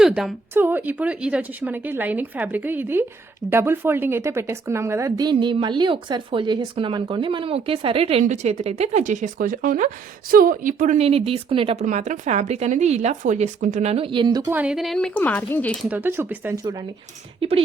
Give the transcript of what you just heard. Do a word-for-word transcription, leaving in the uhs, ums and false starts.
చూద్దాం. సో ఇప్పుడు ఇది వచ్చేసి మనకి లైనింగ్ ఫ్యాబ్రిక్. ఇది డబుల్ ఫోల్డింగ్ అయితే పెట్టేసుకున్నాం కదా, దీన్ని మళ్ళీ ఒకసారి ఫోల్డ్ చేసేసుకున్నాం అనుకోండి, మనం ఒకేసారి రెండు చేతులు అయితే కట్ చేసేసుకోవచ్చు, అవునా? సో ఇప్పుడు నేను ఇది తీసుకునేటప్పుడు మాత్రం ఫ్యాబ్రిక్ అనేది ఇలా ఫోల్డ్ చేసుకుంటున్నాను. ఎందుకు అనేది నేను మీకు మార్కింగ్ చేసిన తర్వాత చూపిస్తాను చూడండి. ఇప్పుడు.